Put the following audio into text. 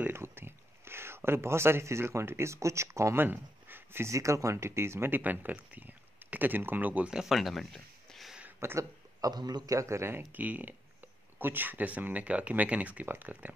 होती हैं और बहुत सारी फिजिकल क्वांटिटीज़ कुछ common physical quantities में डिपेंड करती हैं, ठीक है, जिनको हम लोग बोलते हैं फंडामेंटल। मतलब अब हम लोग क्या कर रहे हैं कि कुछ, जैसे हमने कहा कि मैकेनिक्स की बात करते हैं।